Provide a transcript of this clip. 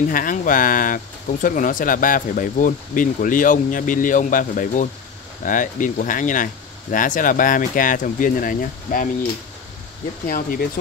Hãng và công suất của nó sẽ là 3,7V, pin của Lion nha, pin Lion 3,7V. Đấy, pin của hãng như này, giá sẽ là 30k trong viên như này nhá, 30.000. Tiếp theo thì bên shop.